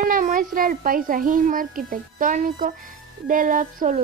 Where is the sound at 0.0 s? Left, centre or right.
Right.